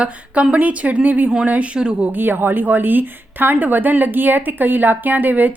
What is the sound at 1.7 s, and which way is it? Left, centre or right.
Speech, centre.